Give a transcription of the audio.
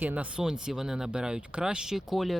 На сонці вони набирають кращий колір.